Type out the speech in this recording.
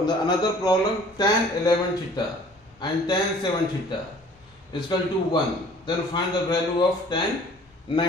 Another problem, tan 11 theta and tan 7 theta is equal to 1. Then find the value of tan 9.